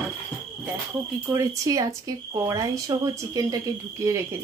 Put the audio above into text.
দেখো কি করেছি আজকে, কড়াই সহ চিকেনটাকে ঢুকিয়ে রেখে।